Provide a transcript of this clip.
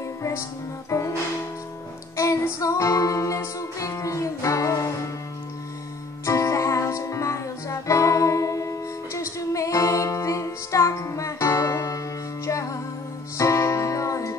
Rest in my bones, and this loneliness will leave me alone. 2,000 miles I roam just to make this dock my home. Just sitting on a